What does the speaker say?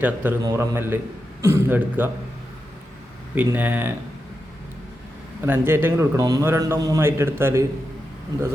അത്തർ 100 ml എടുക്കുക. പിന്നെ ഒരു 5 ഐറ്റമെങ്കിലും എടുക്കണം. ഒന്നോ രണ്ടോ മൂന്നോ ഐറ്റം എടുത്താൽ എന്താ.